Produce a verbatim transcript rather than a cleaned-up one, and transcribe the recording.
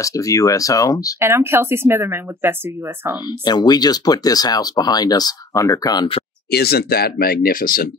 Best of U S Homes. And I'm Kelsey Smitherman with Best of U S Homes. And we just put this house behind us under contract. Isn't that magnificent?